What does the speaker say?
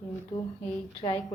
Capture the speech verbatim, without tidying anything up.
কিন্তু এই ট্রাই।